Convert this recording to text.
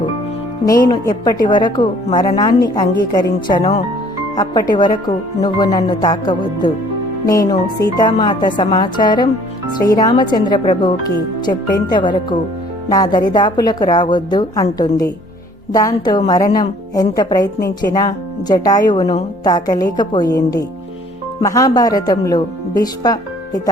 నేను ఎప్పటి వరకు మరణాన్ని అంగీకరించనో అప్పటి వరకు నువ్వు నన్ను తాకవద్దు. నేను సీతామాత సమాచారం శ్రీరామచంద్ర ప్రభువుకి చెప్పేంత వరకు నా దరిదాపులకు రావద్దు అంటుంది. దాంతో మరణం ఎంత ప్రయత్నించినా జటాయువును తాకలేకపోయింది. మహాభారతంలో భీష్మ.